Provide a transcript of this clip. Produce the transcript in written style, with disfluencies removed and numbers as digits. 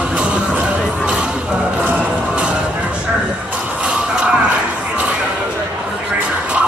Their shirt. Stop by, see them. They got a bunch of really great shirts.